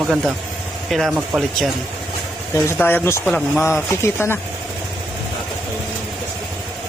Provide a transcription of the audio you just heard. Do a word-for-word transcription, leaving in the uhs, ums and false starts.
Maganda, kailangan magpalit yan. Dahil sa diagnose pa lang, makikita na. Tapos pa yung gasket.